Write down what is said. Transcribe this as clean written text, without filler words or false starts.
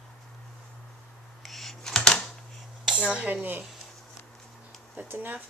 No, honey. That's enough.